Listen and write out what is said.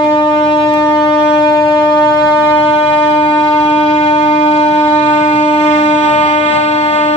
(no speech)